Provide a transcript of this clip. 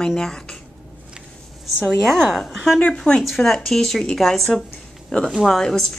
My neck. So yeah, 100 points for that t-shirt, you guys. So, well, it was